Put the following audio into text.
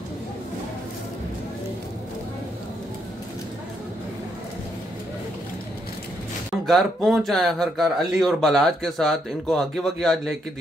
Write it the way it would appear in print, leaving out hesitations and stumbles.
हम घर पहुंच आए आखिरकार अली और बलाज के साथ। इनको हगी वगी आज लेके।